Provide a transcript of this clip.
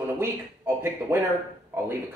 In a week, I'll pick the winner. I'll leave a